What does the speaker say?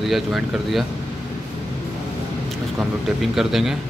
दिया, ज्वाइंट कर दिया। इसको हम लोग टेपिंग कर देंगे।